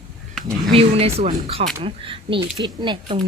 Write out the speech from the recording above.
นี่ครับ วิวในส่วนของนี่ฟิตเนสตรง